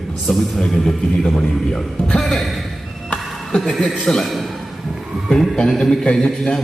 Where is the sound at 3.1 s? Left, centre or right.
Centre.